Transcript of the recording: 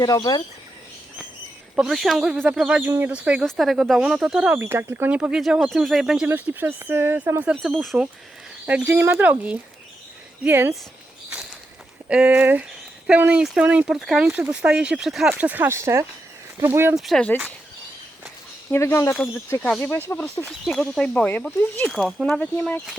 Robert. Poprosiłam go, żeby zaprowadził mnie do swojego starego domu, no to to robi, tak? Tylko nie powiedział o tym, że będziemy szli przez samo serce buszu, gdzie nie ma drogi. Więc z pełnymi portkami przedostaję się przez chaszcze, próbując przeżyć. Nie wygląda to zbyt ciekawie, bo ja się po prostu wszystkiego tutaj boję, bo tu jest dziko, tu nawet nie ma jak.